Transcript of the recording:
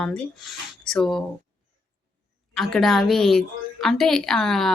ఉంది. సో అక్కడ అవి అంటే.